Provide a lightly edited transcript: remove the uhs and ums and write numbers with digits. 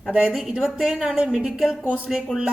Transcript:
അതായത് 27-നാണ് മെഡിക്കൽ കോഴ്സിലേക്കുള്ള